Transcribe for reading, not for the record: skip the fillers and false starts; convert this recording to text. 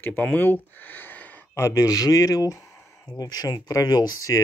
Помыл, обезжирил. В общем, провел все.